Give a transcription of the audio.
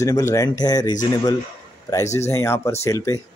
Reasonable rent है, reasonable prizes हैं यहाँ पर सेल पे।